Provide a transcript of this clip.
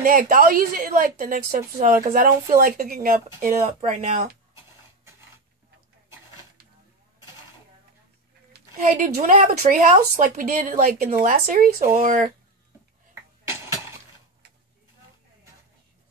Connect. I'll use it like the next episode because I don't feel like hooking it up right now. Hey, dude, do you want to have a treehouse like we did like in the last series, or?